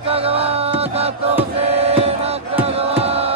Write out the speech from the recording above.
中川かっ飛ばせ中川。